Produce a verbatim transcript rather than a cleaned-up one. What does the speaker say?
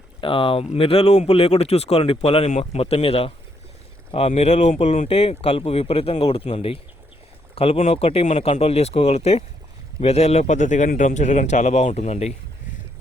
మిర్రలు వంపులు లేకుండా చూసుకోవాలండి పొలాన్ని మొ- మొత్తం మీద. ఆ మిర్రలు వంపులు ఉంటే కలుపు విపరీతంగా పుడుతుందండి. కలుపును ఒక్కటి మనం కంట్రోల్ చేసుకోగలిగితే వెదజల్లే పద్ధతి కానీ డ్రమ్ సీడర్ కానీ చాలా బాగుంటుందండి.